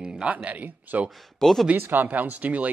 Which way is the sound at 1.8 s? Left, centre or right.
Right.